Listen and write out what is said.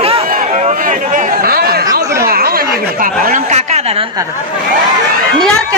ಅವ ಬಿಡು, ಅವ ಅಂದ್ಲಿ ಬಿಡು, ಪಾಪ ಅವ ನಮ್ ಕಾಕ ಅದಾನ ಅಂತಾನ. ನೀ ಯಾರ್?